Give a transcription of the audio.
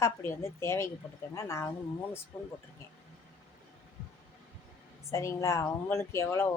மிளகாப்பொடி வந்து தேவைக்கு போட்டுக்கோங்க. நான் வந்து 3 ஸ்பூன் போட்டிருக்கேன். சரிங்களா? உங்களுக்கு எவ்வளோ.